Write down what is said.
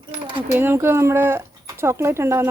Okay, നമുക്ക് നമ്മുടെ chocolate ഉണ്ടാവുന്ന.